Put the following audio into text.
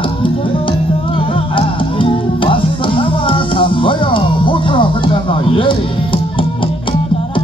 Pas bersama Samboyo Putra Kencana. Ye.